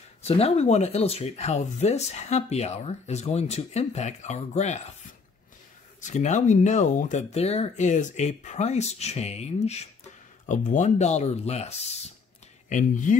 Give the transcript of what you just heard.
So now we want to illustrate how this happy hour is going to impact our graph. So now we know that there is a price change of $1 less, and